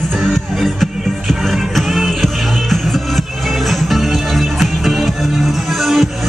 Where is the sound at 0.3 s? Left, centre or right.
Centre.